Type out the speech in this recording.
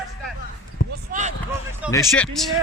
Neşet.